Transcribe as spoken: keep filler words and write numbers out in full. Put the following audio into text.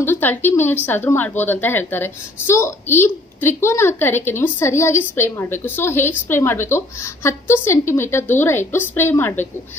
ಒಂದು thirty minutes ಆದ್ರೂ ಮಾಡ್ಬೋದು ಅಂತ ಹೇಳ್ತಾರೆ. ಸೊ ಈ ತ್ರಿಕೋನ ಆಕಾರಕ್ಕೆ ನೀವು ಸರಿಯಾಗಿ ಸ್ಪ್ರೇ ಮಾಡಬೇಕು. ಸೊ ಹೇಗೆ ಸ್ಪ್ರೇ ಮಾಡಬೇಕು? ಹತ್ತು ಸೆಂಟಿಮೀಟರ್ ದೂರ ಇಟ್ಟು ಸ್ಪ್ರೇ ಮಾಡಬೇಕು.